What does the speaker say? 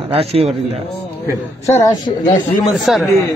ರಾಶಿಯವರಿಂದ sir. Sir.